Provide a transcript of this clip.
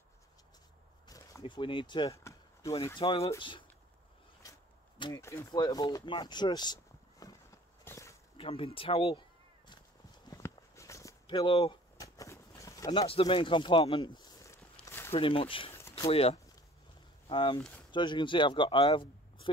If we need to do any toilets, my inflatable mattress, camping towel, pillow, and that's the main compartment pretty much clear. So as you can see, I have